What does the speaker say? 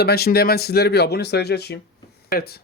Ben şimdi hemen sizlere bir abone sayacı açayım. Evet.